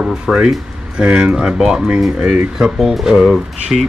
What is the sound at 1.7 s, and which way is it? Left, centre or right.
Speech, centre.